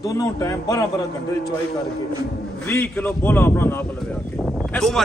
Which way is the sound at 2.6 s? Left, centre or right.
Centre.